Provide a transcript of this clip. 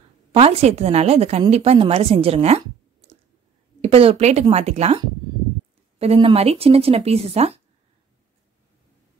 பால் சேர்த்ததுனால இதை கண்டிப்பாக இந்த மாதிரி செஞ்சுருங்க. இப்போ இதை ஒரு பிளேட்டுக்கு மாற்றிக்கலாம். இப்போ இது இந்த மாதிரி சின்ன சின்ன பீசஸாக.